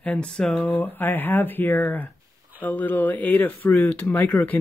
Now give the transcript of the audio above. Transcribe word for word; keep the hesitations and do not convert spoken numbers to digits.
And so I have here a little Adafruit microcontroller.